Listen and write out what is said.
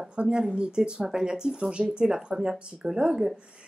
La première unité de soins palliatifs dont j'ai été la première psychologue.